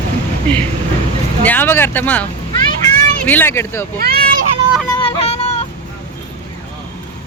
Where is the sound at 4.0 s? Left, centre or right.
Right.